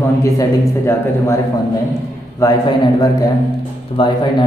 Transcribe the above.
Phone की settings पे जाकर जो हमारे फ़ोन में वाईफाई नेटवर्क है तो वाईफाई।